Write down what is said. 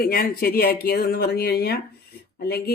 ഞാൻ ശരിയാക്കിയതെന്ന് പറഞ്ഞു കഴിഞ്ഞാൽ, അല്ലെങ്കിൽ.